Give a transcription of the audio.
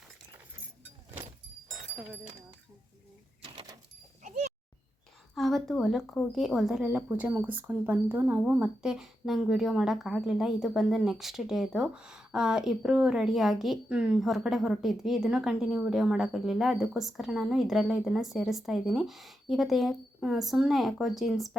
ಆವತ್ತು ಹೊಲಕ್ಕೆ ಹೋಗಿ ಹೊಲದಲ್ಲೆಲ್ಲ ಪೂಜೆ ಮುಗಿಸ್ಕೊಂಡು ಬಂದು ನಾವು ಮತ್ತೆ ನಂಗೆ ವಿಡಿಯೋ ಮಾಡೋಕ್ಕಾಗಲಿಲ್ಲ. ಇದು ಬಂದು ನೆಕ್ಸ್ಟ್ ಡೇದು. ಇಬ್ಬರು ರೆಡಿಯಾಗಿ ಹೊರಗಡೆ ಹೊರಟಿದ್ವಿ. ಇದನ್ನು ಕಂಟಿನ್ಯೂ ವಿಡಿಯೋ ಮಾಡೋಕ್ಕಾಗಲಿಲ್ಲ. ಅದಕ್ಕೋಸ್ಕರ ನಾನು ಇದರಲ್ಲೇ ಇದನ್ನು ಸೇರಿಸ್ತಾ ಇದ್ದೀನಿ. ಇವತ್ತು ಸುಮ್ಮನೆ ಯಾಕೋ ಜೀನ್ಸ್.